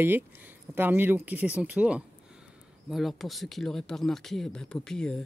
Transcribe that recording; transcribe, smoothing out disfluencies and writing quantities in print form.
Voyez, à part Milo qui fait son tour. Bon, alors pour ceux qui ne l'auraient pas remarqué, Poppy,